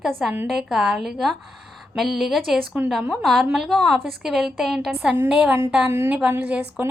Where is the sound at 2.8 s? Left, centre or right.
Centre.